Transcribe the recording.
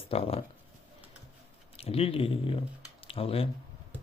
Стала лілією, але.